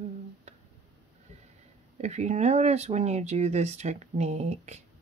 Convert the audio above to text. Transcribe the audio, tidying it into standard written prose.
If you notice when you do this technique,